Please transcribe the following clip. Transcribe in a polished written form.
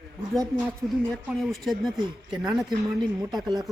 ગુજરાતનું આજ સુધીનું એક પણ એવું સ્ટેજ નથી કે નાનાથી માંડીને મોટા કલાકાર.